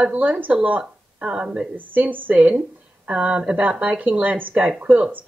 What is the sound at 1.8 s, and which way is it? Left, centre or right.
Speech, right.